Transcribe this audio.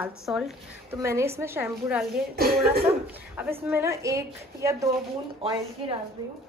Salt. तो मैंने इसमें शैम्पू डाल दिया थोड़ा सा। अब इसमें ना 1 या 2 बूंद ऑयल की डाल रही हूँ।